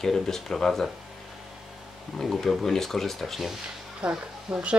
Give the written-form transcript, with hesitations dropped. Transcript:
Ryby sprowadza. No i głupio było nie skorzystać, nie? Tak, no.